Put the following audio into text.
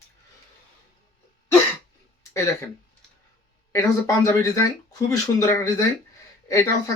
এই দেখেন, এটা হচ্ছে পাঞ্জাবি ডিজাইন, খুবই সুন্দর একটা ডিজাইন। এটাও।